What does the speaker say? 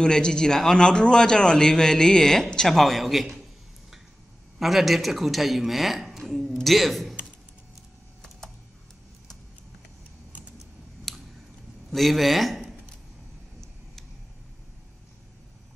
လည်းကြည့်ကြည့်လိုက်။အော်နောက်တစ်ခုကကျတော့ label လေးရယ်ချက်ပေါက်ရယ်။ Okay နောက်ထပ် div တစ်ခုထပ်ယူမယ်။ Div label။